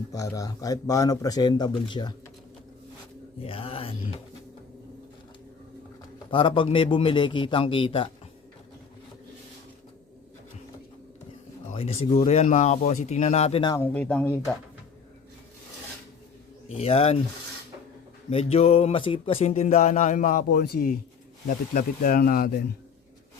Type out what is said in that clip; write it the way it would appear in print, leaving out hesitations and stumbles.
Para kahit paano presentable siya. Yan. Para pag may bumili, kitang kita. Okay na siguro yan mga kaponsi. Tingnan natin ha kung kitang kita. Yan. Medyo masikip kasi yung tindahan namin mga kaponsi. Lapit-lapit na lang natin.